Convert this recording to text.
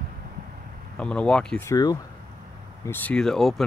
I'm going to walk you through. You see the open